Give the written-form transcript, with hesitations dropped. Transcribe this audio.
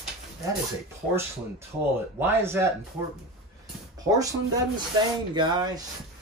That is a porcelain toilet. Why is that important? Porcelain doesn't stain, guys.